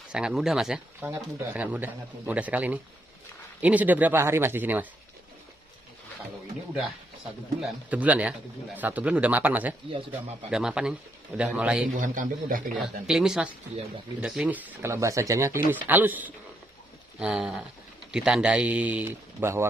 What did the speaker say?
Sangat mudah Mas ya? Sangat mudah. Sangat mudah. Sangat mudah. Mudah sekali ini. Ini sudah berapa hari Mas di sini Mas? Kalau ini udah 1 bulan. 1 bulan ya? 1 bulan. 1 bulan udah mapan Mas ya? Iya, sudah mapan. Udah mapan ini. Udah mulai pertumbuhan kambing udah kelihatan. Klimis Mas. Iya, udah klimis. Udah klimis. Kalau bahasa Jawanya klimis, halus. Nah, ditandai bahwa